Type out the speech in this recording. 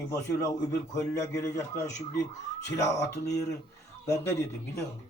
Mesela öbür köylüler gelecekler şimdi silah atılıyor. Ben ne dedim biliyor musun?